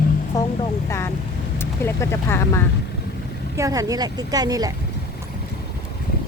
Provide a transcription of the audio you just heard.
โค้งดงตาล พี่เล็กก็จะพามา เที่ยวแถวนี้แหละใกล้ๆนี่แหละ